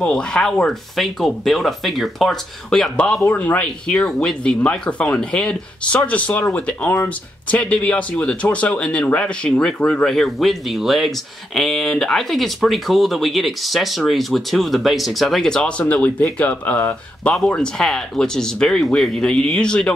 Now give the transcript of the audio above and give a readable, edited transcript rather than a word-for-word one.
Howard Finkel Build-A-Figure parts. We got Bob Orton right here with the microphone and head, Sergeant Slaughter with the arms, Ted DiBiase with the torso, and then Ravishing Rick Rude right here with the legs. And I think it's pretty cool that we get accessories with two of the basics. I think it's awesome that we pick up Bob Orton's hat, which is very weird. You know, you usually don't